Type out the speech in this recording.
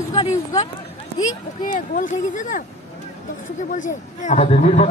ওকে গোল খেয়ে গেছে তো দর্শকে বলছে। আমাদের।